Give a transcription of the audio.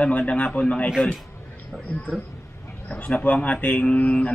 Magandang hapon mga idol. Intro. Tapos na po ang ating